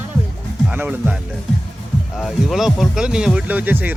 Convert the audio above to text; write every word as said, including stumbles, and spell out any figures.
ஆனவிழுந்தான் இல்லை. இவ்வளோ பொருட்களும் நீங்கள் வீட்டில் வச்சே செய்கிறீங்க.